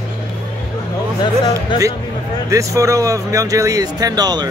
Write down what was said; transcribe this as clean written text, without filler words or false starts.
This photo of Myungjae Lee is $10.